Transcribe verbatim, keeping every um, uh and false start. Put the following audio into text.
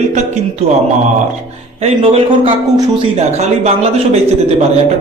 কিন্তু আমার। এই নোবেলখোর কাকু সুচি না, খালি বাংলাদেশও বেচতে দিতে পারে একটা।